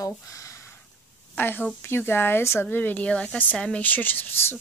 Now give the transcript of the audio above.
I hope you guys love the video. Like I said, make sure to